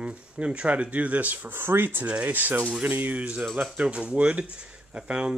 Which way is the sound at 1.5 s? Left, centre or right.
Right.